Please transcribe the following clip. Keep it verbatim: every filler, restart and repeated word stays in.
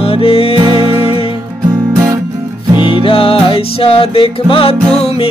রে। ফিরা আইসা দেখবা তুমি।